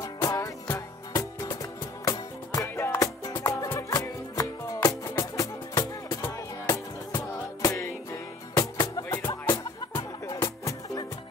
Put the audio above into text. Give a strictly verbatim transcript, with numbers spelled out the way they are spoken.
We don't know you people. Well, you know, I.